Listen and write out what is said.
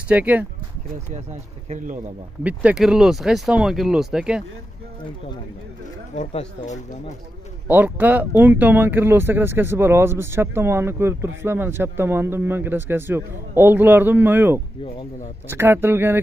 Aka? Kraskasi bitta крыло da bor. Bitta крыло si qaysi tomon крыло sida, aka? O'ng tomonda. Orqasida, oldida emas. Orqa o'ng tomon крыло sida kraskasi bor. Hozir biz chap tomonini ko'rib turibsizlar, mana chap tomonida umuman kraskasi yo'q. Oldilarida umuman yo'q. Yo'q, oldilarida. Chiqartirilgan.